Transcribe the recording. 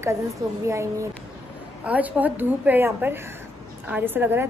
Cousins लोग भी आई हुई हैं। आज बहुत धूप है यहाँ पर, आज ऐसा लग रहा है।